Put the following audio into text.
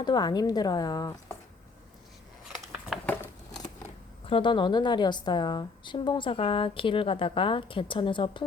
하나도 안 힘들어요. 그러던 어느 날이었어요. 심봉사가 길을 가다가 개천에서